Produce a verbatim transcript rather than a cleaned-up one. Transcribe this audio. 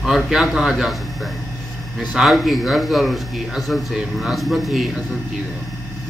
और क्या कहा जा सकता है? मिसाल की गर्ज़ और उसकी असल से मुनासबत ही असल चीज़ है।